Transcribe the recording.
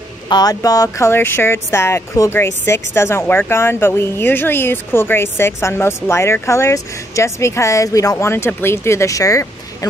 Oddball color shirts that Cool Gray 6 doesn't work on, but we usually use Cool Gray 6 on most lighter colors just because we don't want it to bleed through the shirt. And